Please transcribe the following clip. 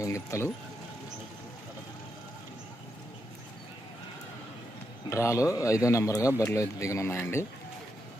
గిత్తలు డ్రాలో 5వ నెంబర్గా బరిలో అయితే దిగనున్నాయండి.